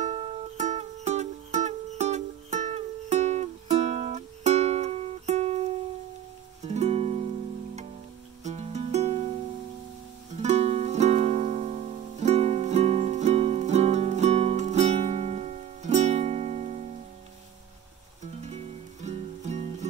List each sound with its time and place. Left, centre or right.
0.0 s music: right
8.5 s music: right
10.4 s music: right
19.0 s music: right